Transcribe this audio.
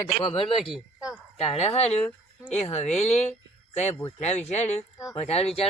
ખબર બેઠી તારે હે ને એ હવેલી કઈ ભૂતના વિશે ને વધારે વિચાર.